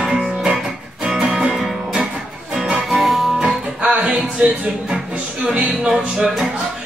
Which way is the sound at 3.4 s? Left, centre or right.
Right.